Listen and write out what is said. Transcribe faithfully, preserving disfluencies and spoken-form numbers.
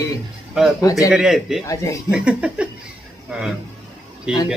हा, खूप भिकारी आहेत ते. हा, ठीक आहे.